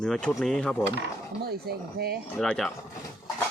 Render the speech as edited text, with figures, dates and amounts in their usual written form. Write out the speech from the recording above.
เนื้อชุดนี้ครับผม เราจะ